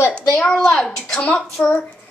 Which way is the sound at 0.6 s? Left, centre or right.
Centre.